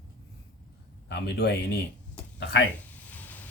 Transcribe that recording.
ตามไปด้วยนี่ตะไคร้